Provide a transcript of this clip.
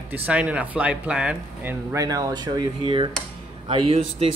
Designing a flight plan, and right now I'll show you here. I use this.